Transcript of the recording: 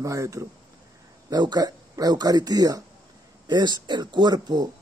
Maestro. La Eucaristía es el cuerpo.